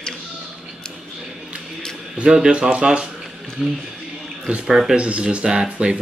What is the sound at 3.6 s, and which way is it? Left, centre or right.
A man's voice, centre.